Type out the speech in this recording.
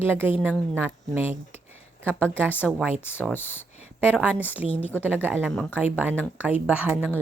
Maglagay ng nutmeg kapag ka sa white sauce. Pero honestly, hindi ko talaga alam ang kaibahan ng.